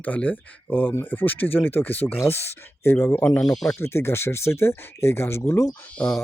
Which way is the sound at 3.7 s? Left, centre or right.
Left.